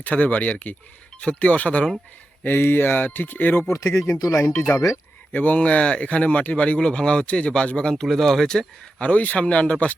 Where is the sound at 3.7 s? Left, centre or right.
Left.